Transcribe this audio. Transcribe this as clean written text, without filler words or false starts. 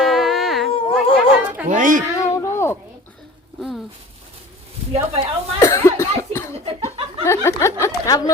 เฮ้ย เอาลูก เดี๋ยวไปเอามาแล้วยายสิ่ง ขับร